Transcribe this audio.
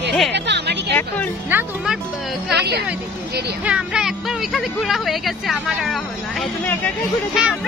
হ্যাঁ, এখন না তোমার ক্লাসের ওইদিকে। হ্যাঁ, আমরা একবার ওইখানে ঘোরা হয়ে গেছে আমার আর অহনা। তুমি একা একা ঘুরেছো? হ্যাঁ, আমরা।